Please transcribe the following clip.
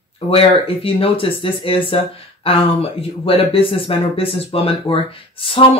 Where if you notice, this is whether businessman or businesswoman or some